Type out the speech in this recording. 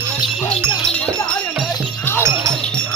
எந்த ஆள், எந்த ஆள்?